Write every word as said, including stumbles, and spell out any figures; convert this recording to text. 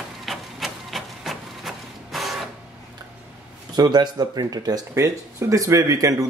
So that's the printer test page. So this way we can do